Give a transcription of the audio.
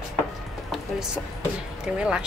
Olha só, tem um elástico.